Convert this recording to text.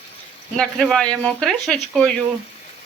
Накриваємо кришечкою.